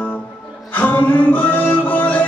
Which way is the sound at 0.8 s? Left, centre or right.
Left.